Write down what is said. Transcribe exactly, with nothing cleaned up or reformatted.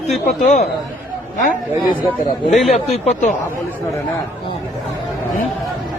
ಹತ್ತು ಇಪ್ಪತ್ತು ಡೈಲಿ ಹತ್ತು ಇಪ್ಪತ್ತು. ಪೊಲೀಸ್ನವರೇನಾ? ಹ್ಮ್.